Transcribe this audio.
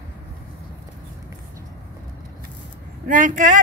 Na